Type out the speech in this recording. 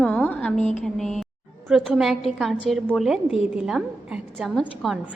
আমি এখানে প্রথমে একটি কাঁচের বলে দিয়ে দিলাম 1 চামচ কর্নফ্লাওয়ার।